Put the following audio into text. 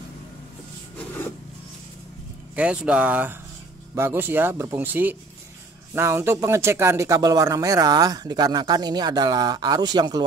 Oke, sudah bagus ya, berfungsi. Nah, untuk pengecekan di kabel warna merah, dikarenakan ini adalah arus yang keluar.